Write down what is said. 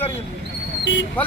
జరిగింది.